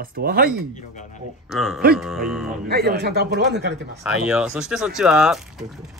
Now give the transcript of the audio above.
ラストは、はい。うん。はい。はい、でもちゃんとアポロは抜かれてました。はいよ。そしてそっちは。